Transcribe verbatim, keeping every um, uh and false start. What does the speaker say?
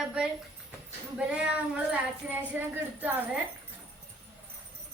ഇവനെ ഞങ്ങൾ വാക്സിനേഷൻ ഒക്കെ എടുത്താണ്.